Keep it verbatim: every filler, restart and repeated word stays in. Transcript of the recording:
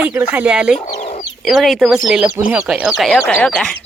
इकडं खाली आले. हे बघा, इथं बसले लपून. हो काय, हो काय, हो काय, हो काय.